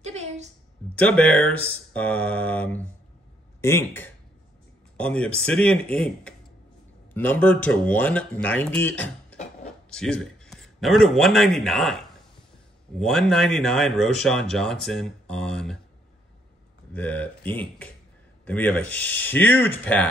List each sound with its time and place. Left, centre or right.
0.0 s a sound: right
0.9 s speech: centre
13.0 s speech: centre
16.9 s speech: centre